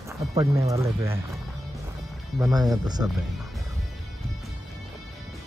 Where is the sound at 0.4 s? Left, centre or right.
Centre.